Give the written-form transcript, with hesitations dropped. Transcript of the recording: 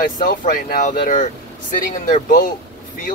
Myself right now that are sitting in their boat feeling.